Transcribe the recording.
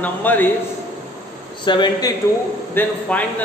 Number is 72, then find the